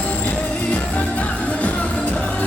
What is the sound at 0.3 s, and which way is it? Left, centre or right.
Music, left.